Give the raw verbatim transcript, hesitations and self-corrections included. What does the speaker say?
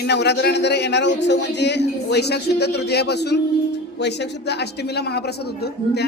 नवरात्रानंतर येणारा उत्सव म्हणजे वैशाख शुद्ध तृतीयापासून वैशाख शुद्ध अष्टमीला महाप्रसाद होतो. त्या.